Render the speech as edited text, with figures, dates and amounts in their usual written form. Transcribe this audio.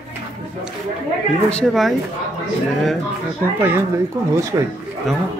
E você vai acompanhando aí conosco aí. Então,